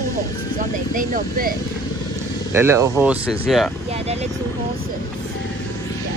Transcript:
Horses, aren't they? They're not big. They're little horses, yeah. Yeah, they're little horses. Yeah.